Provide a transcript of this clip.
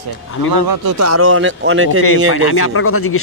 আমার মতো তো আরো অনেকে নিয়ে গেছে। আমি আপনার কথা জিজ্ঞেস।